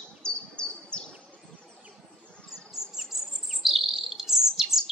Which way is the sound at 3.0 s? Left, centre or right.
Centre.